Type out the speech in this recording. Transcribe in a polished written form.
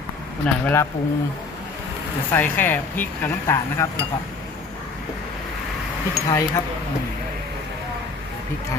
คุณอ่านเวลาปรุง จะใส่แค่พริกกับน้ำตาลนะครับ แล้วก็ พริกไทยครับ พริกไทย